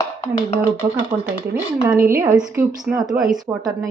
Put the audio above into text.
ನಾನು ಇದನ್ನ ರುಬ್ಬಕ್ಕೆ ಹಾಕ್ಕೊತಾ ಇದ್ದೀನಿ. ನಾನಿಲ್ಲಿ ಐಸ್ ಕ್ಯೂಬ್ಸ್ನ ಅಥವಾ ಐಸ್ ವಾಟರ್ನ.